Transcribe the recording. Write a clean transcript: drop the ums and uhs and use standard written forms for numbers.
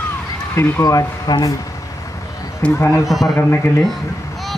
Team को आज semifinal सफ़र करने के लिए।